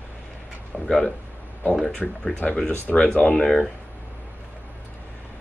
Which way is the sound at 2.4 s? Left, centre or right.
Left.